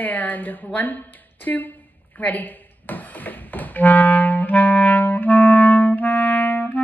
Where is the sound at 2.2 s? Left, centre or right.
Left.